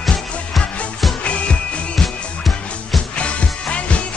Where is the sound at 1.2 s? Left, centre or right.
Left.